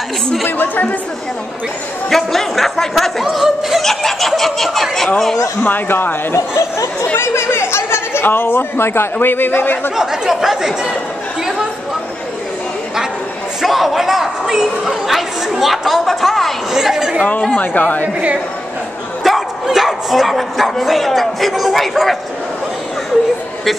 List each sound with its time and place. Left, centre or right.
0.5 s a man's voice: left
2.0 s speech: centre
3.8 s snicker: centre
5.7 s a man's voice: left
6.3 s speech: left
7.2 s a man's voice: left
9.9 s speech: centre
13.6 s speech: centre
17.5 s a man's voice: left
19.2 s speech: centre